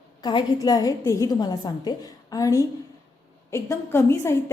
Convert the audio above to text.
काय घेतलं आहे तेही तुम्हाला सांगते आणि एकदम कमी साहित्य.